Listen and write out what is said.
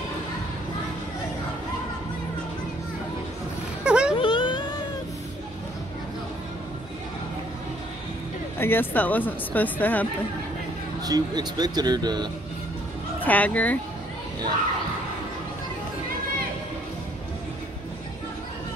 I guess that wasn't supposed to happen. She expected her to tag her. Yeah.